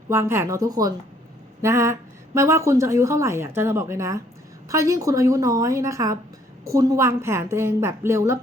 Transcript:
วางแผนเนาะทุกคน นะคะไม่ว่าคุณจะอายุเท่าไหร่อ่ะจะบอกเลยนะ ถ้ายิ่งคุณอายุน้อยนะคะคุณวางแผนตัวเองแบบเร็วและ